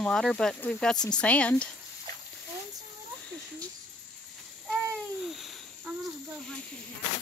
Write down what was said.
Water, but we've got some sand. And some little fishies. Hey, I'm gonna go hunting now.